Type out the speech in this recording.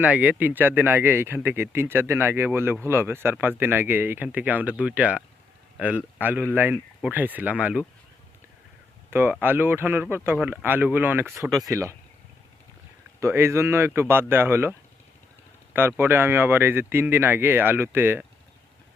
আগে 3-4 দিন আগে এখান থেকে, 3-4 দিন আগে বললে ভুল হবে, 4-5 দিন আগে এখান থেকে আমরা দুইটা আলুর লাইন উঠাইছিলাম আলু। তো আলু ওঠানোর পর তখন আলুগুলো অনেক ছোট ছিল, তো এই জন্য একটু বাদ দেওয়া হলো। তারপরে আমি আবার এই যে 3 দিন আগে আলুতে